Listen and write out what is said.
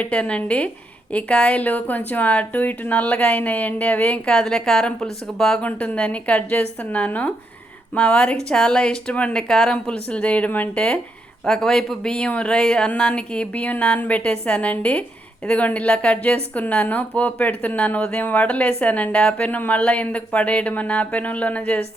పెట్టానండి. ఈ కాయలు కొంచెం అటు ఇటు నల్లగా అయినాయండి. అవేం కాదులే, కారం పులుసుకు బాగుంటుందని కట్ చేస్తున్నాను. మా వారికి చాలా ఇష్టం అండి కారం పులుసులు చేయడం అంటే. ఒకవైపు బియ్యం అన్నానికి బియ్యం నానబెట్టేశానండి. ఇదిగోండి ఇలా కట్ చేసుకున్నాను. పోపు పెడుతున్నాను. ఉదయం వడలేసానండి. ఆ పెను మళ్ళీ ఎందుకు పడేయడం అని ఆ పెనులోనే చేస్తున్నాను.